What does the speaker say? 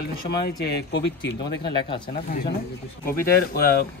সময় যে Covid team, তোমাদের এখানে লেখা আছে না পিছনে, কোভিডের